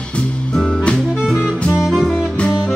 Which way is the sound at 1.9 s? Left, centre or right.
Centre.